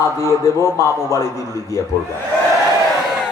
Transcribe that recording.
দিয়ে দেব, মামু বাড়ি দিল্লি গিয়ে পড়বা।